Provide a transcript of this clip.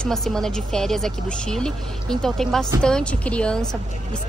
Uma semana de férias aqui do Chile, então tem bastante criança.